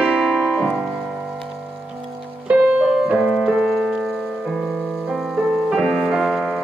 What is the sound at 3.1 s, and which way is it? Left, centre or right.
Music, centre.